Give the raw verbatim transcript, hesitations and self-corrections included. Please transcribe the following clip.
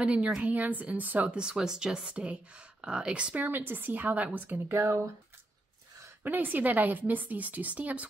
It in your hands, and so this was just a uh, experiment to see how that was gonna go. When I see that I have missed these two stamps,